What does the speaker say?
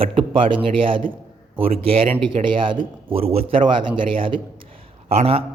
கட்டுப்பாடும் கிடையாது, ஒரு கேரண்டி கிடையாது, ஒரு உத்தரவாதம் கிடையாது. ஆனால்